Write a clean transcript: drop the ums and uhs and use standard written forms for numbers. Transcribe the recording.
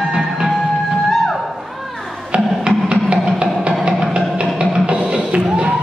(no speech)